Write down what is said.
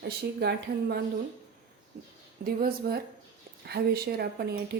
अशी गाठण बांधून दिवसभर हवेशीर आपण या ठिकाणी.